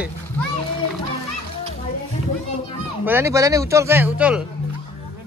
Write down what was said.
Baleni, baleni, ucul sik, ucul.